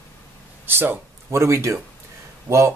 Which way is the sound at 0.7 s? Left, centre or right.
Right.